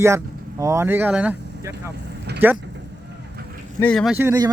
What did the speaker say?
ยดอ๋ออันนี้ก็อะไรนะ เจ็ดครับ เจ็ด นี่ใช่ไหมชื่อนี่ใช่ไหม?